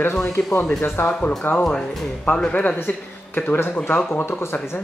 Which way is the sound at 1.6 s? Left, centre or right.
Centre.